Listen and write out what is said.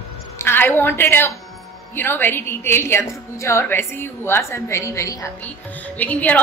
I wanted a very detailed yantra puja और वैसे ही हुआ, so I am very very happy. लेकिन we are